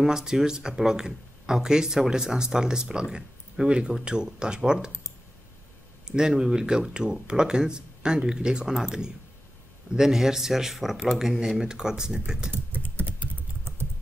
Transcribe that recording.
Must use a plugin. Okay, so let's install this plugin. We will go to dashboard, then we will go to plugins and we click on add new. Then here search for a plugin named Code Snippet.